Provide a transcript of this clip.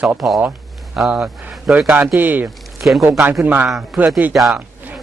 สผ โดยการที่เขียนโครงการขึ้นมาเพื่อที่จะ